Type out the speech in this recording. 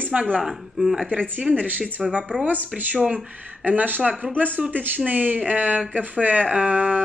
Смогла оперативно решить свой вопрос, причем нашла круглосуточный кафе.